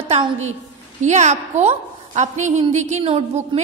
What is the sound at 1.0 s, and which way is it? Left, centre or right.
A woman's voice, right.